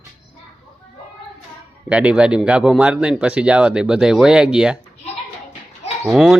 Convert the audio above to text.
ગાડી બાડીમાં ગાભો મારી દે ને પછી જવા દે. બધા વયા ગયા. હું.